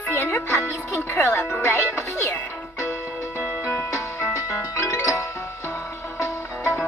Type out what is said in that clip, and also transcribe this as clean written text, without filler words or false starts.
And her puppies can curl up right here.